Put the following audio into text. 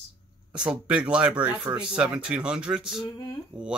That's a big library for 1700s. Mm-hmm. Wow.